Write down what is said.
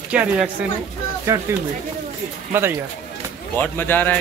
क्या रिएक्शन है चढ़ते हुए, बताइए आप। बहुत मजा आ रहा है।